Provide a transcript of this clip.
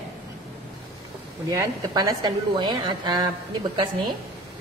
Kemudian kita panaskan dulu ni bekas ni.